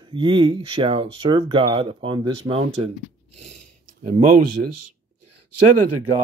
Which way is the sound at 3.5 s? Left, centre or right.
Right.